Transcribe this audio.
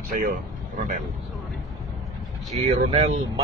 Sa'yo, Ronel. Si Ronel.